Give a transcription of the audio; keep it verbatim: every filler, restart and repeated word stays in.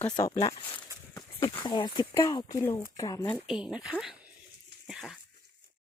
กระสอบละ สิบแปด สิบเก้า กิโลกรัมนั่นเองนะคะ นะคะ